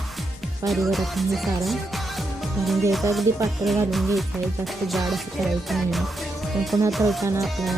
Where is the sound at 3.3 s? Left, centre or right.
Right.